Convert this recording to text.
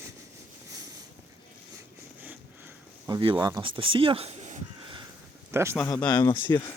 Віла Анастасія. Теж нагадаю, у нас є.